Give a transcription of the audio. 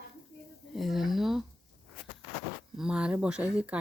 এই জন্য মারে বসাইছি।